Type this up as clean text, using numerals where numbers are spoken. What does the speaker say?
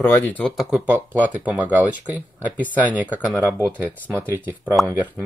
Проводить вот такой платой-помогалочкой. Описание, как она работает, смотрите в правом верхнем.